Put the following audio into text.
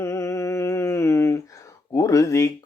குருதி.